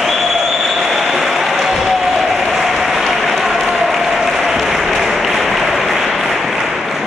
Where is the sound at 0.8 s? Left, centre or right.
Centre.